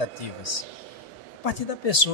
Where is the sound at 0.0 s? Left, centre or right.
Left.